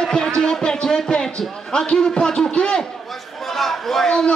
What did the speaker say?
Repete, repete, repete. Aqui não pode o quê? Pode fumar maconha. Não, não.